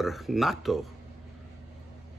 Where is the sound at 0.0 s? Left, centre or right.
Centre.